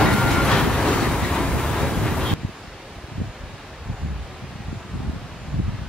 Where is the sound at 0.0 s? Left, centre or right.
Centre.